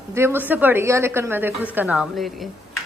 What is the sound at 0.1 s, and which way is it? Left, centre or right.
A woman's voice, centre.